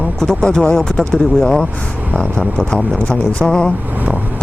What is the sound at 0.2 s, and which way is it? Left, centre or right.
Speech, centre.